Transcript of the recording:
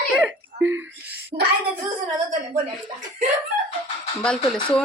ಬಲ್ತುಲೆ.